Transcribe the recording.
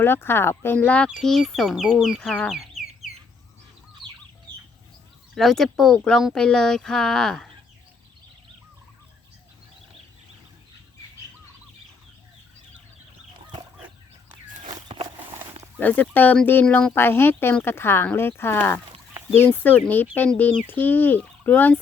และขาวเป็นรากที่สมบูรณ์ค่ะ เราจะปลูกลงไปเลยค่ะ เราจะเติมดินลงไปให้เต็มกระถางเลยค่ะ ดินสูตรนี้เป็นดินที่ร่วน